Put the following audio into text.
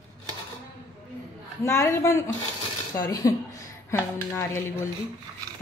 नारियल बन, सॉरी, नारियल ही बोल दी।